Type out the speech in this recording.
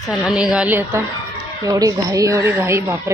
चला, निघाले आता. एवढी घाई, एवढी घाई, बापरे.